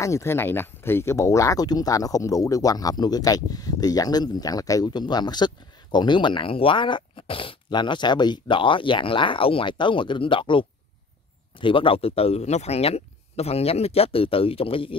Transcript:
Như thế này nè thì cái bộ lá của chúng ta nó không đủ để quang hợp nuôi cái cây, thì dẫn đến tình trạng là cây của chúng ta mất sức. Còn nếu mà nặng quá đó là nó sẽ bị đỏ vàng lá ở ngoài tới ngoài cái đỉnh đọt luôn, thì bắt đầu từ từ nó phân nhánh, nó chết từ từ trong cái.